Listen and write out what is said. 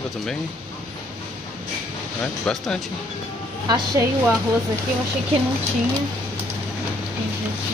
Também. É, bastante. Achei o arroz aqui, eu achei que não tinha.